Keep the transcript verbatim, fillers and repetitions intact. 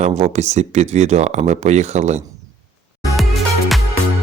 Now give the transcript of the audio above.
В описі під відео, а ми поїхали.